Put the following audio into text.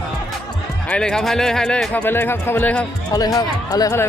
ให้เลยครับให้เลยให้เลยเข้าไปเลยครับเข้าไปเลยครับเข้าเลยครับเข้าเลยเข้าเลย